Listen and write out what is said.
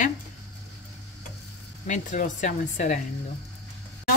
Mentre lo stiamo inserendo.